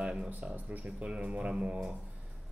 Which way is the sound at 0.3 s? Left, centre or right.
Right.